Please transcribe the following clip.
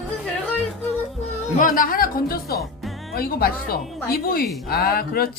뭐, 나 하나 건졌어. 아, 이거 맛있어. 이 부위. 아, 그렇지.